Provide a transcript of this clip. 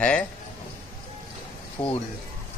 है फूल।